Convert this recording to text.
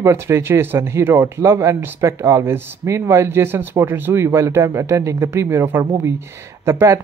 Birthday, Jason, he wrote. Love and respect always. Meanwhile, Jason supported Zoe while attending the premiere of her movie, The Pet.